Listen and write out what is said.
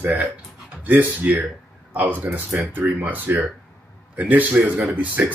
That this year I was going to spend 3 months here. Initially, it was going to be 6.